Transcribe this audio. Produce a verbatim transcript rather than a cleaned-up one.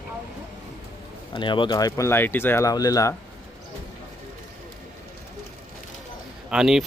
आणि हा बघा, हा पण लाईटीचा ह्या लावलेला. आणि.